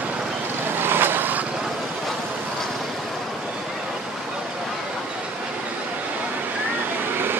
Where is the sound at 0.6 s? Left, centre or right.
Right.